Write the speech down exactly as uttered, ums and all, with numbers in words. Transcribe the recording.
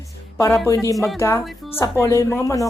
Para po hindi magka-sapola yung mga manok.